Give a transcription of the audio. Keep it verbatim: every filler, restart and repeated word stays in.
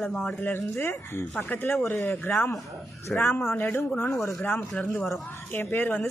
மாவட்டத்திலேருந்து பக்கத்தில் ஒரு கிராமம் கிராமம் நெடுங்குணம்னு ஒரு கிராமத்துலேருந்து வரோம். என் பேர் வந்து.